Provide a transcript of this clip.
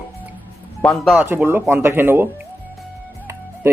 পান্তা আছে বললো, পান্তা খেয়ে নেবো। তো।